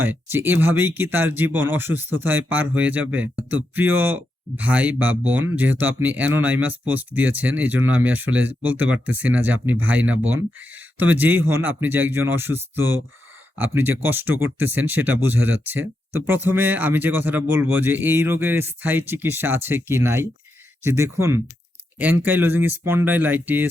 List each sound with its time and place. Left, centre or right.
0.0 s speech: centre